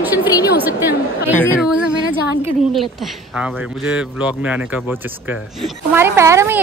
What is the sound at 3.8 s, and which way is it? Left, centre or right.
A woman's voice, centre.